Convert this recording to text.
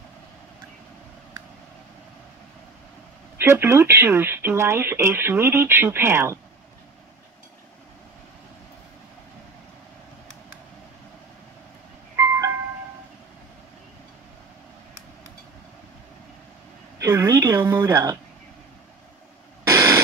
The Bluetooth device is ready to pair. The radio mode.